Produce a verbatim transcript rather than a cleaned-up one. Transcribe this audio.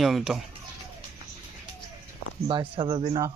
নিয়মিত। বাচ্চা যদি না।